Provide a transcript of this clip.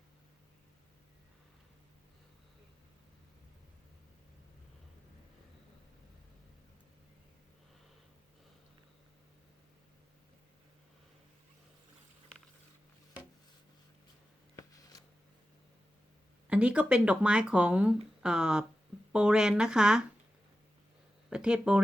อันนี้ก็เป็นดอกไม้ของ โปแลนด์นะคะ ประเทศโป